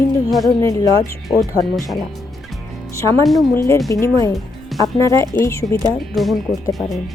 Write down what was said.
বিভিন্ন ধরনের লজ ও ধর্মশালা। সামান্য মূল্যের বিনিময়ে আপনারা এই সুবিধা গ্রহণ করতে পারেন।